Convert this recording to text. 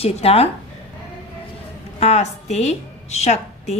ಉಚಿತ ಆಸ್ತಿ, ಶಕ್ತಿ.